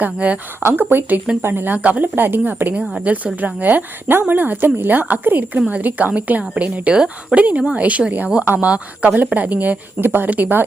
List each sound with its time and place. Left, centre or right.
0.0 s a woman's voice: right
0.6 s a woman's voice: right; by 7.3 s centre
7.3 s a woman's voice: right